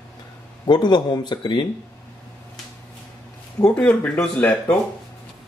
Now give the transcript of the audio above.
Go to the home screen. Go to your Windows laptop.